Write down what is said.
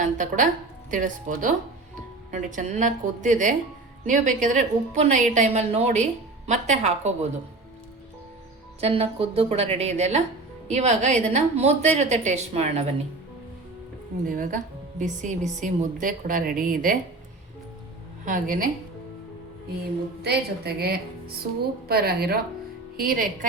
ಅಂತ ಕೂಡ ತಿಳಿಸ್ಬೋದು. ನೋಡಿ, ಚೆನ್ನಾಗಿ ಕುದ್ದಿದೆ. ನೀವು ಬೇಕಿದ್ರೆ ಉಪ್ಪನ್ನು ಈ ಟೈಮಲ್ಲಿ ನೋಡಿ ಮತ್ತೆ ಹಾಕೋಬೋದು. ಚೆನ್ನಾಗಿ ಕುದ್ದು ಕೂಡ ರೆಡಿ ಇದೆ ಅಲ್ಲ. ಇವಾಗ ಇದನ್ನು ಮುದ್ದೆ ಜೊತೆ ಟೇಸ್ಟ್ ಮಾಡೋಣ ಬನ್ನಿ. ನೋಡಿ, ಇವಾಗ ಬಿಸಿ ಬಿಸಿ ಮುದ್ದೆ ಕೂಡ ರೆಡಿ ಇದೆ. ಹಾಗೆಯೇ ಈ ಮುದ್ದೆ ಜೊತೆಗೆ ಸೂಪರಾಗಿರೋ ಹೀರೆಕಾಯಿ.